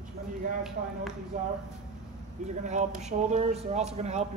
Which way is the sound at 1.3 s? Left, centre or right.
Right.